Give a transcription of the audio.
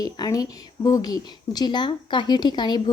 आणि भोगी, जिला काही ठिकाणी.